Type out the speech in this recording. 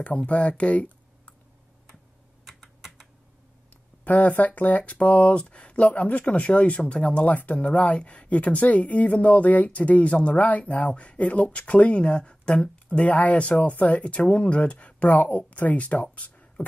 The compare key. Perfectly exposed. Look, I'm just going to show you something on the left and the right. You can see, even though the 80D is on the right now, it looks cleaner than the ISO 3200 brought up 3 stops.